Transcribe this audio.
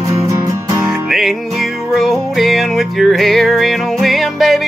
Then you rode in with your hair in a wind, baby.